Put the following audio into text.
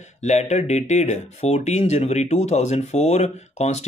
Letter dated 14 January 2004।